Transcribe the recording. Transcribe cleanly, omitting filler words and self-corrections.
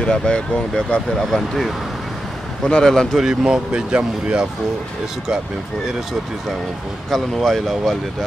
Ɓay gonga ɓe ko affaire aventure. Kono haray lan tori mawɓe Jamhuriya fof e sukaaɓe ɓen fof e ressortissant on fof, kala no waawi lan wallirde.